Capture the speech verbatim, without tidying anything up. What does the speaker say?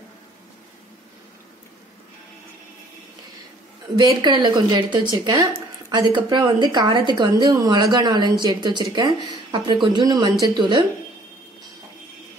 வேர்க்கடலை கொஞ்சம் எடுத்து வச்சிருக்கேன். அதுக்கப்புறம் வந்து காரத்துக்கு வந்து மிளகா நாலஞ்சு எடுத்து வச்சிருக்கேன். அப்புறம் கொஞ்சோண்டு மஞ்சத்தூள்.